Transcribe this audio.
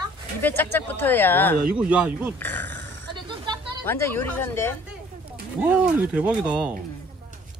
입에 짝짝 붙어야. 야, 이거. 완전 요리사인데. 와, 이거 대박이다.